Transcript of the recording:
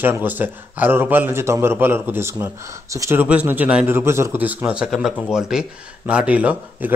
విషయానికి వస్తే 60 రూపాయల నుంచి 90 రూపాయల వరకు తీసుకున్నారు. 60 రూపీస్ నుంచి 90 రూపీస్ వరకు తీసుకున్నారు సెకండ్ రకం క్వాలిటీ నాటీలో. ఇక.